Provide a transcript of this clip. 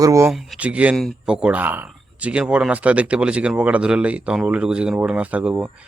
করবো chicken pakora. Chicken pakora নাস্তা দেখতে পেলে চিকেন পকোড়া ধরে লাই, তখন বলে একটু চিকেন পকোড়া নাস্তা করবো।